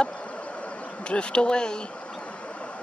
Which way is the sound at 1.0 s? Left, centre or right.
Left.